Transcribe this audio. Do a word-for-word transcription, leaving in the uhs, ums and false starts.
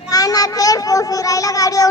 कानात हेडफोन, फिरायला गाडी.